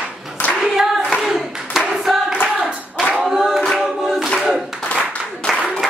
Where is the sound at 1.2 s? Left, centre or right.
Centre.